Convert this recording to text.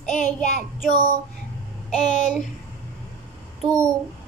Ella, yo, él, tú.